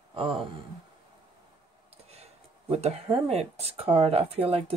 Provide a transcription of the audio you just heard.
With the Hermit card, I feel like